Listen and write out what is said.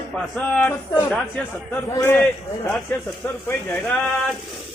65, 470 रुपये, 470 रुपये जाहिरात.